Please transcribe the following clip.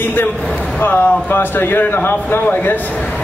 Seen them past a year and a half now, I guess.